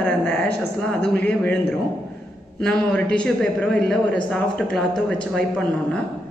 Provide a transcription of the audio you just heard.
அந்த ஆஷஸ்லாம் அதுக்குள்ளேயே விழுந்துடும். நம்ம ஒரு டிஷ்யூ பேப்பரோ இல்லை ஒரு சாஃப்ட் கிளாத்தோ வச்சு வைப் பண்ணோன்னா.